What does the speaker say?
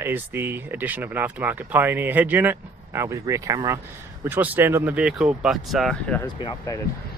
Is the addition of an aftermarket Pioneer head unit with rear camera, which was standard on the vehicle, but it has been updated.